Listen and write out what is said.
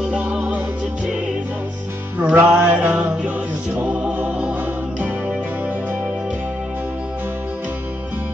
On to Jesus. Ride out your storm.